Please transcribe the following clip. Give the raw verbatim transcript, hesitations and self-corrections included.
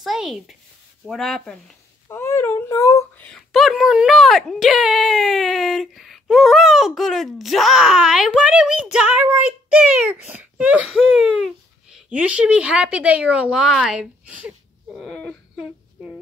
Saved. What happened? I don't know, but we're not dead. We're all gonna die. Why did we die right there? You should be happy that you're alive.